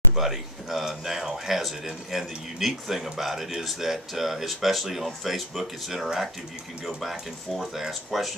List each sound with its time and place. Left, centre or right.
0.1 s speech: centre